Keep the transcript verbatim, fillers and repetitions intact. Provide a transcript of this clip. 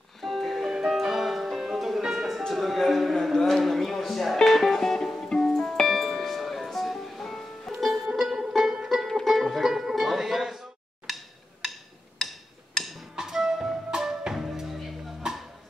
Ah, yo tengo que revisar el aceite. Yo tengo que darle una entrada a un amigo ya. Perfecto.